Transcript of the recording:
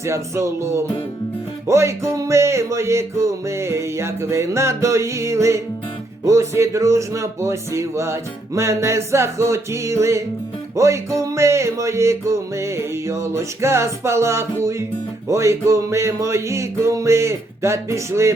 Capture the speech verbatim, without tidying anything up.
В солому. Ой, куми, мої куми, як ви надоїли, усі дружно посівать мене захотіли. Ой, куми, мої куми, йолочка спалахуй, ой, куми, мої куми, та пішли.